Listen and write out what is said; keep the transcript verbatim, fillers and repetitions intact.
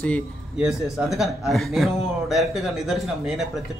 Yes yes అందుకని అది నేను డైరెక్ట్గా నిదర్శనం, నేనే ప్రత్యక్ష.